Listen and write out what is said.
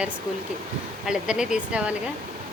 స్కూల్కి, వాళ్ళిద్దరినీ తీసుకురావాలిగా.